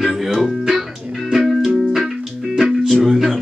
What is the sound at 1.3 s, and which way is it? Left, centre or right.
Music, centre.